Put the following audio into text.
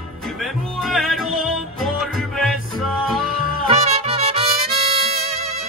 Que me muero por besar.